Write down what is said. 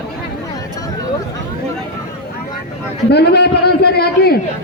बलुबा पडन सर याकी.